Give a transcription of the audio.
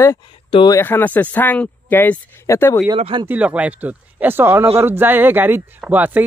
তো এখন আছে চাং গাইজ, ইয়াতে বহি অলপ শান্তি লওক লাইফটোত। এই চহৰ নগৰত যায়, এই গাড়ীত বহাত।